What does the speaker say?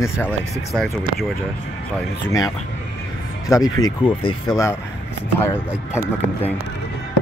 This at like Six Flags Over Georgia. Sorry, zoom out. So that'd be pretty cool if they fill out this entire like tent looking thing.